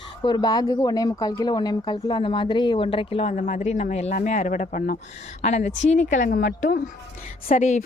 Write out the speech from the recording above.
ஒரு பேக்குக்கு 1.75 kilo 1.75 kilo அந்த மாதிரி 1.5 கிலோ அந்த மாதிரி நம்ம எல்லாமே அறுவடை பண்ணோம். ஆனால் இந்த சீனிக்கிழங்கு மட்டும் சரி.